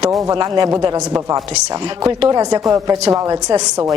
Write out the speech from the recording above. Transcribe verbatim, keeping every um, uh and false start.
То вона не буде розбиватися. Культура, з якою працювали, це соя.